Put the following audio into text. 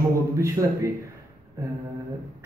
Mogłoby być lepiej.